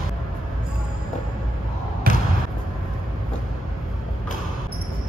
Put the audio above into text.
(no speech)